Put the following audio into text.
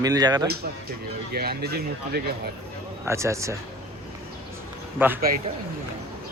Main জায়গাটা? ওই পাশ থেকে, ওই গান্ধীজির মূর্তি থেকে হয়। আচ্ছা আচ্ছা, বাহ। এটা।